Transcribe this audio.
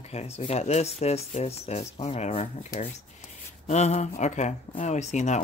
Okay, so we got this, this, this, this, whatever, who cares? Uh-huh, okay. Oh, we've seen that.